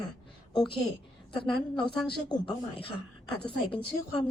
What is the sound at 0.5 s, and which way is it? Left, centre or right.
Speech, centre.